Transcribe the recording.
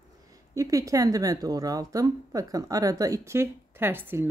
İpi kendime doğru aldım. Bakın arada 2 ters ilmek.